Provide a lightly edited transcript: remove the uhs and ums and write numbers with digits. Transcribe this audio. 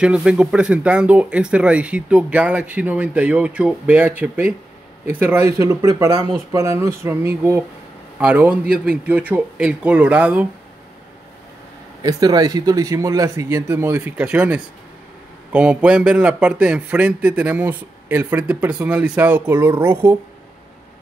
Les vengo presentando este radicito Galaxy 98 BHP. Este radio se lo preparamos para nuestro amigo Aarón 1028 El Colorado. Este radicito le hicimos las siguientes modificaciones. Como pueden ver, en la parte de enfrente tenemos el frente personalizado color rojo.